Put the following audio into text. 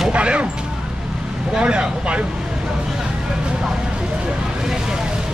500了，500了，500了。